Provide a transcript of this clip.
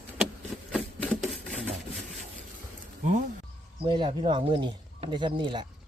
เมื่อยแล้วพี่น้องมื้อนี้ได้ซ้ำนี่แหละ